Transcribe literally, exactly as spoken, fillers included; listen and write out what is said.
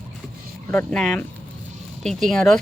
รดน้ำ จริงๆอะรด